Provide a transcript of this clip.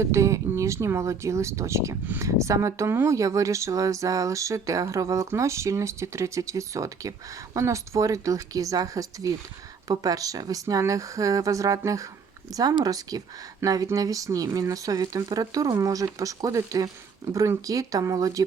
Ніжні молоді листочки. Саме тому я вирішила залишити агроволокно щільності 30%. Воно створить легкий захист від, по-перше, весняних возвратних заморозків. Навіть навесні мінусові температури можуть пошкодити бруньки та молоді.